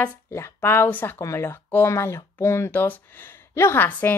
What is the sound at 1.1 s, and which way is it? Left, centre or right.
Speech, left.